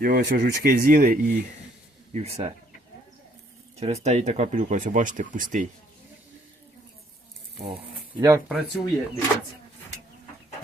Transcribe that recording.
Його ось жучки з'їли і все. Через те і така пилюка, ось бачите, пустий. О. Як працює, дивіться.